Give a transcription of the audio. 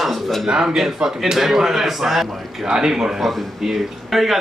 Now I'm getting fucking Interview with a Vampire. Oh my god. I need more fucking beer. You guys.